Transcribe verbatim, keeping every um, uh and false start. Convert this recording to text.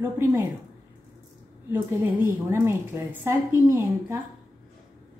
Lo primero, lo que les dije, una mezcla de sal, pimienta.